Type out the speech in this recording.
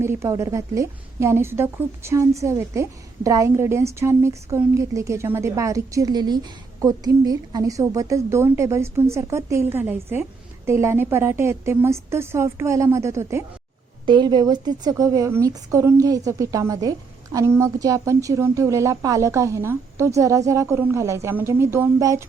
मिरी पावडर घातले, याने सुद्धा खूप छान चव येते. ड्राय इंग्रेडियंट्स छान मिक्स करून घेतले की याच्यामध्ये बारीक चिरलेली कोथिंबीर आणि सोबतच 2 टेबलस्पूनसारखं तेल घालायचे. तेलाने पराठे आहेत ते मस्त सॉफ्ट व्हायला मदत होते. तेल व्यवस्थित सगळं मिक्स करून घ्यायचं पिठामध्ये आणि मग जे आपण चिरून ठेवलेला पालक आहे ना, तो जरा जरा करून घालायचा. म्हणजे मी 2 बॅच.